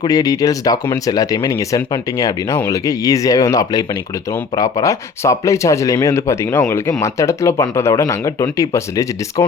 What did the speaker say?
கூடிய details, documents எல்லாத்தையுமே நீங்கள் சென்ட் பண்ணிட்டீங்க அப்படின்னா உங்களுக்கு ஈஸியாகவே வந்து அப்ளை பண்ணி கொடுத்துருவோம் ப்ராப்பராக. ஸோ அப்ளை சார்ஜ்லேயுமே வந்து பார்த்தீங்கன்னா உங்களுக்கு மற்ற இடத்துல பண்ணுறத விட நாங்கள் 20% டிஸ்கவுண்ட்.